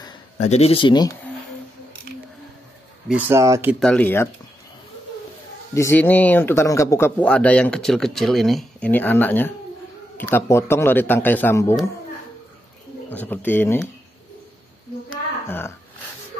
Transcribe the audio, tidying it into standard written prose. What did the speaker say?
Nah, jadi di sini bisa kita lihat. Di sini untuk tanaman kapu-kapu ada yang kecil-kecil ini. Ini anaknya. Kita potong dari tangkai sambung. Nah, seperti ini. Nah.